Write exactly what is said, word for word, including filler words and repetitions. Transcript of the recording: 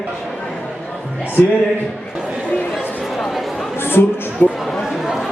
Siverek, Suruç.